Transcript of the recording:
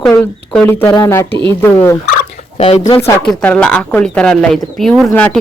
ಕೋಳಿ ಥರ ನಾಟಿ ಇದು ಇದ್ರಲ್ಲಿ ಸಾಕಿರ್ತಾರಲ್ಲ ಆ ಕೋಳಿ ಥರ ಅಲ್ಲ, ಇದು ಪ್ಯೂರ್ ನಾಟಿ.